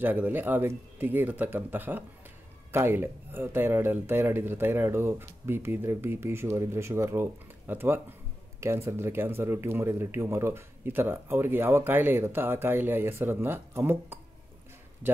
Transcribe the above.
ಜಾಗದಲ್ಲಿ ಆ ವ್ಯಕ್ತಿಗೆ ಇರತಕ್ಕಂತಹ ಕಾಯಿಲೆ, ಥೈರಾಯ್ಡ್ ಇದ್ದರೆ ಥೈರಾಯ್ಡು, BP ಇದ್ದರೆ BP, sugar ಇದ್ದರೆ ಶುಗರು, ಅಥವಾ ಕ್ಯಾನ್ಸರ್ ಇದ್ದರೆ ಕ್ಯಾನ್ಸರು, ಟ್ಯೂಮರ್ ಇದ್ದರೆ ಟ್ಯೂಮರು, ಈ ಥರ ಅವರಿಗೆ ಯಾವ ಕಾಯಿಲೆ ಇರುತ್ತೋ ಆ ಕಾಯಿಲೆಯ ಹೆಸರನ್ನು ಅಮುಕ್.